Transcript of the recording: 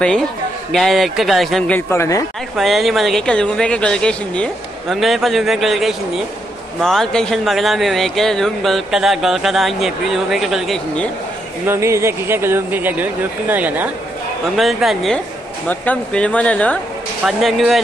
Direct దర్శనంకి వెళ్ళిపోవడమే. Finally మనకైతే రూమ్ అయితే దొరికేసింది, 100 రూపాయలు రూమ్ అయితే దొరికేసింది. మాల్ టెన్షన్ మగనా మేమైతే రూమ్ దొరకదా దొరకదా అని చెప్పి రూమ్ అయితే దొరికేసింది. ఇంకొక ఇదే cricket room ticket చూస్తున్నారు కదా, 100 రూపాయలు. మొత్తం తిరుమలలో 12,000.